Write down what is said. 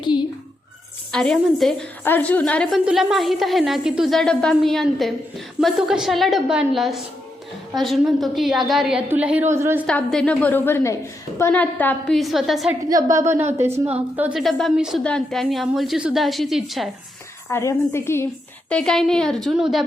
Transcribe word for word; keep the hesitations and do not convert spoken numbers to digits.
की आर्या म्हणते, अर्जुन, अरे पण तुला माहीत आहे ना की तुझा डब्बा मी आणते, मग तू कशाला डब्बा आणलास? अर्जुन म्हणतो की अगं आर्या, तुलाही रोज रोज ताप देणं बरोबर नाही, पण आत्ता पी स्वतःसाठी डब्बा बनवतेस, मग तोच डब्बा मी सुद्धा आणते आणि अमोलची सुद्धा अशीच इच्छा आहे. आर्या म्हणते की ते काही नाही अर्जुन, उद्या.